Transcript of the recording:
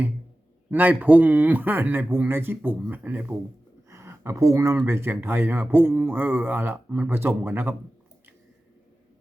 นายพุง นายพุง นายขี้ปุ่ม นายพุง พุงนั่นมันเป๋นเสียงไทยนะ พุง เออ เอาละ มันผสมกั๋นนะครับ